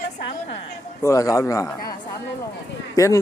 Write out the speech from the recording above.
35 ตัวละ35 จ้า 3 โล 100 เป็น